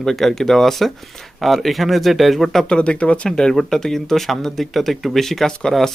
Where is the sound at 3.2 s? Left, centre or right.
Centre.